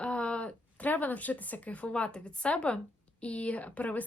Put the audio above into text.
Треба навчитися кайфувати від себе і перевести.